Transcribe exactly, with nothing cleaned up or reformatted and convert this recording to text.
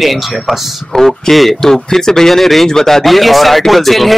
Range है बस। Okay, तो फिर से भैया ने रेंज बता दी है और आर्टिकल देखो।